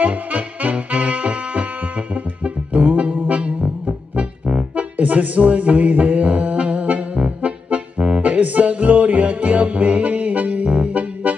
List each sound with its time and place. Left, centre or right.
0.0 s music: right